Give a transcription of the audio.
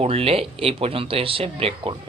পড়লে এই পর্যন্ত এসে ব্রেক করবে।